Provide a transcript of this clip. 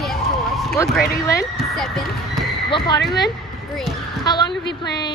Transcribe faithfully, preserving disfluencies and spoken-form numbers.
What grade are you in? Seven. What pod are you in? Green. How long have you playing?